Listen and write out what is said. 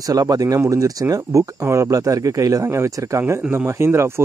எல்லாம் பார்த்தீங்கன்னா முடிஞ்சிருச்சுங்க. புக் அவைலபிளாக தான் இருக்குது, கையில் தாங்க வச்சுருக்காங்க. இந்த மஹிந்திரா.